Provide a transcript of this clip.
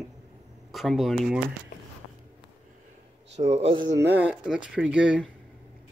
Crumble anymore. So other than that, it looks pretty good.